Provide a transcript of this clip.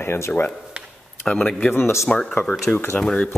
Hands are wet. I'm going to give them the smart cover too, because I'm going to replace.